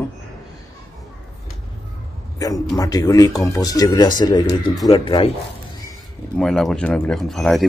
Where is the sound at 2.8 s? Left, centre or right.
Centre.